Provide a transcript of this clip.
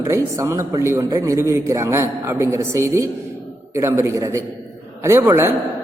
சமணப்பள்ளி ஒன்றை நிறுவியிருக்கிறாங்க அப்படிங்கிற செய்தி இடம்பெறுகிறது. அதே போல்